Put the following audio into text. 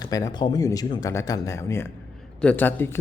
ไปแล้วพอไม่อยู่ในชีวิตของกันและกันแล้วเนี่ย The Justice.